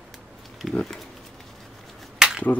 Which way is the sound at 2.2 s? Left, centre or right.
Centre.